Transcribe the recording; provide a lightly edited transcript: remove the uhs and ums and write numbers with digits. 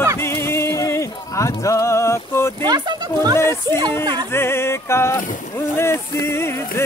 दिन आजको दिन उनले सिर्जेका, उनले सिर्जे।